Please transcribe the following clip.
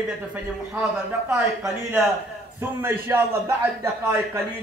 Atafanya muhadhara دقائق قليلة، ثم إن شاء الله بعد دقائق قليلة.